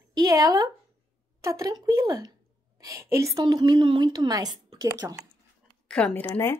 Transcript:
E ela tá tranquila. Eles estão dormindo muito mais. Porque aqui, ó, câmera, né?